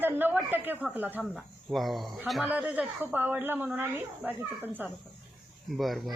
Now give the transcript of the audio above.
90% खोकला थांबला. वा वा वा. आम्हाला रिझल्ट खूप आवडला म्हणून आम्ही बाकीचे पण चालू करतो. बरं बरं.